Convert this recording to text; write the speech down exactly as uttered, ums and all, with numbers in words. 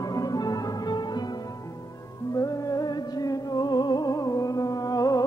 Mecnun'a.